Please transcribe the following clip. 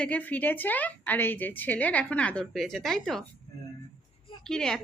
থেকে ফিরেছে, আর এই যে ছেলের এখন আদর পেয়েছে, তাই তো? কি রে?